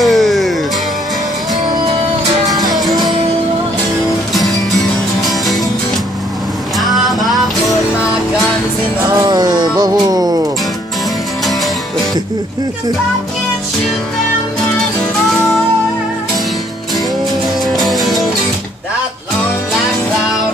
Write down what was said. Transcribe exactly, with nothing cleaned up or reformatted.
Hey. I put my guns in the Ay, bravo. 'Cause I can't shoot them anymore. That long black cloud.